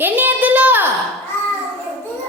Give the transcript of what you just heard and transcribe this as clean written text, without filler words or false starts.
ఎన్ని ఎద్దులు?